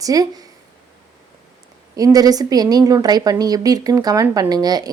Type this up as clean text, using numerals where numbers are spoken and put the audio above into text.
இந்த ரெசிபியை நீங்களும் ட்ரை பண்ணி எப்படி இருக்குன்னு கமெண்ட் பண்ணுங்கள்.